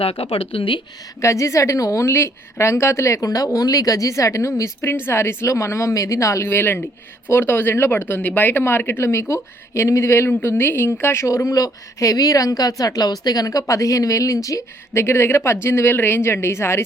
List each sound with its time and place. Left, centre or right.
1.2 s a woman's voice: left
4.8 s a woman's voice: left
6.5 s a woman's voice: left
11.4 s a woman's voice: left
14.9 s a woman's voice: left